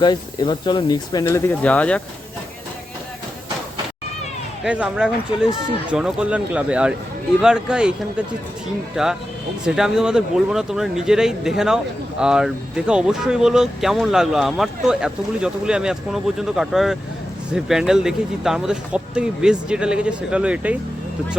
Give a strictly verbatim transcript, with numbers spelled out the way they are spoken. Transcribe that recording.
Guys, এবার চলো next প্যান্ডেলের দিকে যাওয়া যাক। গাইজ, আমরা এখন চলে এসেছি জনকল্যাণ ক্লাবে। আর এবারকার এখানকার যে থিমটা সেটা আমি তোমাদের বলবো না, তোমরা নিজেরাই দেখে নাও। আর দেখে অবশ্যই বলো কেমন লাগলো। আমার তো এতগুলি যতগুলি আমি এখনও পর্যন্ত কাটোয়ার যে প্যান্ডেল দেখেছি তার মধ্যে সব থেকে বেস্ট যেটা লেগেছে সেটা হলো এটাই। তো।